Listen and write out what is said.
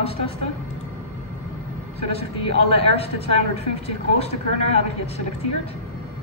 Maustaste, sodass ich die allererste 250 größte Körner habe ich jetzt selektiert.